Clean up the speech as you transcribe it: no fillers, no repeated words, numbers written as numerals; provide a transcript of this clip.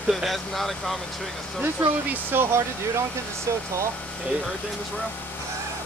Dude, that's not a common trick. That's so This row would be so hard to do it on because it's so tall. Can you hurricane this rail?